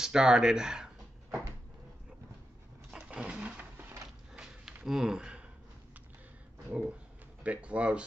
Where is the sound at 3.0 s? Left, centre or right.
Centre.